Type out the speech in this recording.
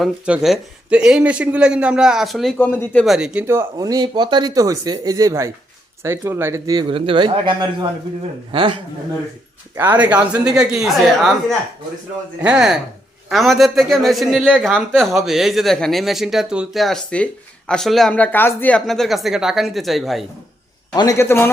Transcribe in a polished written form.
চোখে। তো এই মেশিনগুলো কিন্তু আমরা আসলেই কমে দিতে পারি, কিন্তু উনি প্রতারিত হয়েছে। এই যে ভাই, সাইড লাইটের দিকে ঘুরেন তো ভাই। হ্যাঁ, আরে গামছেন দিকে কি হয়েছে? হ্যাঁ, আমাদের থেকে মেশিন নিলে ঘামতে হবে। এই যে দেখেন, এই মেশিনটা তুলতে আসছি। আসলে আমরা কাজ দিয়ে আপনাদের কাছ থেকে টাকা নিতে চাই ভাই। অনেকে তো মনে